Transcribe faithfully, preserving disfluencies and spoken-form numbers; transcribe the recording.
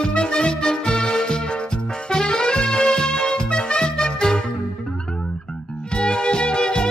(no speech)